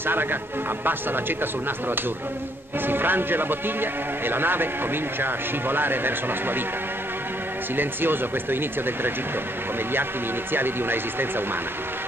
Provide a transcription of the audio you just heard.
Saragat abbassa l'accetta sul nastro azzurro, si frange la bottiglia e la nave comincia a scivolare verso la sua vita. Silenzioso questo inizio del tragitto, come gli attimi iniziali di una esistenza umana.